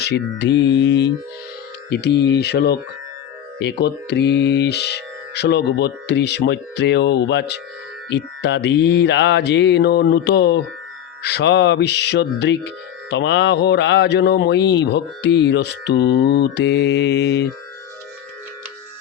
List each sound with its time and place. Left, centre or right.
0.0 s speech: left